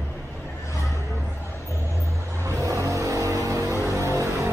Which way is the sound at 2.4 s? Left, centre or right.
Right.